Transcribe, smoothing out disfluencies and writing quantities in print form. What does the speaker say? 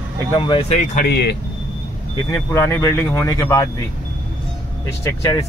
एकदम वैसे ही खड़ी है, इतनी पुरानी बिल्डिंग होने के बाद भी स्ट्रक्चर।